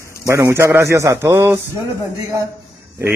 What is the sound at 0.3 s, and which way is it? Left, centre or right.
Speech, right.